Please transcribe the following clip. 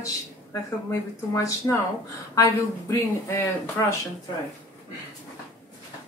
I have maybe too much now. I will bring a brush and try.